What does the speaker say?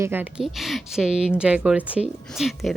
আর কি, সেই এনজয় করছি। তো।